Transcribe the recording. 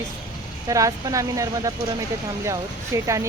तर आज पण आम्ही नर्मदापुरम येथे थांबले आहोत. शेट आणि.